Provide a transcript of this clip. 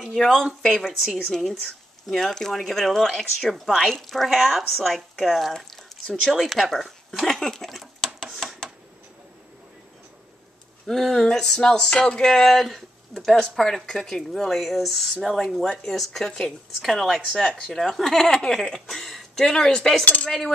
Your own favorite seasonings. You know, if you want to give it a little extra bite, perhaps, like some chili pepper. It smells so good. The best part of cooking really is smelling what is cooking. It's kind of like sex, you know. Dinner is basically ready.